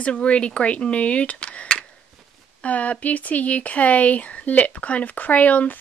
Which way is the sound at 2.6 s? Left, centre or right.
Left.